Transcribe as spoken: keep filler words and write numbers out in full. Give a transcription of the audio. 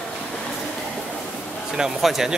现在我们换钱去。